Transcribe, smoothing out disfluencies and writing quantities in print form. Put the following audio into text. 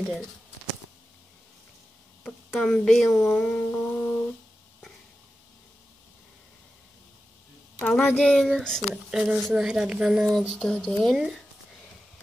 Pak tam bylo Paladin, jdem se nahrát 12 hodin.